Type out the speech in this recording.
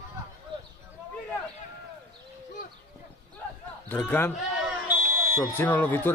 Drăgan și obține o lovitură.